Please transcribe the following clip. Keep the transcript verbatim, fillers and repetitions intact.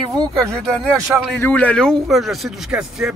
Vous que j'ai donné à Charlie Lou Lalou, je sais d'où je tient.